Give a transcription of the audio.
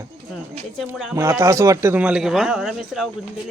त्याच्यामुळे मग आता असं वाटतं तुम्हाला की बा रमेशराव बुंदेले.